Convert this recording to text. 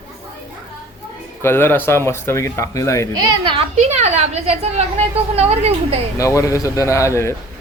Colour असा मस्तपैकी टाकलेला आहे तिथे. ए ना, आपी ना आला आपल्या ज्याचं लग्न आहे तो नवरदेव कुठे आहे? नवरदेव सध्या नाही आलेले आहेत.